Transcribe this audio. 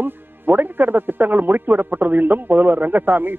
முடங்கி கிடந்த திட்டங்கள் முடுக்கிவிடப்பட்டது என்றும் முதல்வர் ரங்கசாமி.